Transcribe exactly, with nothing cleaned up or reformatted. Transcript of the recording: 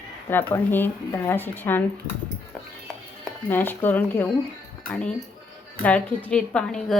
तर आपण ही डाळ अशी छान मॅश करून घेऊ आणि डाळ खिचडीत पाणी.